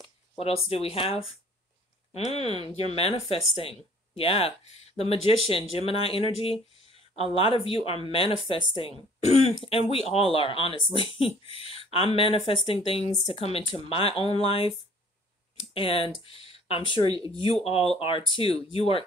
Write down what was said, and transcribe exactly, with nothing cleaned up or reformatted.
What else do we have? Mm, you're manifesting. Yeah. The Magician, Gemini energy. A lot of you are manifesting, and we all are, honestly. I'm manifesting things to come into my own life, and I'm sure you all are too. You are